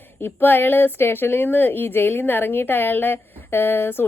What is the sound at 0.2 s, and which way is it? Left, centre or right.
Speech, left.